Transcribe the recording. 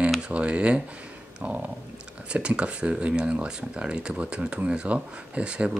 에서의 세팅 값을 의미하는 것 같습니다. Rate 버튼을 통해서 세부.